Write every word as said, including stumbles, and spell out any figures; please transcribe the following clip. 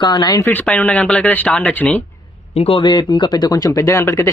ఒక nine feets పైన ఉన్న గణపతికి అయితే స్టాండ్ వచ్చినాయి. ఇంకో వే ఇంకా పెద్ద కొంచెం పెద్ద గణపతికి అయితే.